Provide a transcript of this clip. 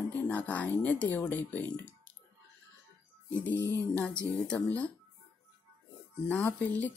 అంటే నాకు ఆయన్నే దేవుడైపోయిండు. ఇది నా జీవితంలో నా పెళ్ళికి.